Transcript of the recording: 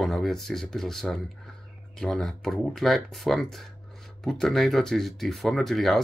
Dann habe ich jetzt das ein bissel so ein kleiner Brotlaib geformt. Butter rein da, die Form natürlich aus.